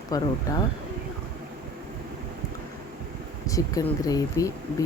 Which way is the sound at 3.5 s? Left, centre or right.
Centre.